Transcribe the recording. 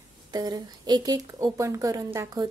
तर एक एक ओपन करून दाखवते.